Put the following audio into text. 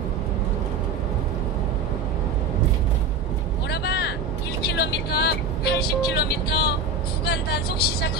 오라바 1km 앞 80km 구간 단속 시작.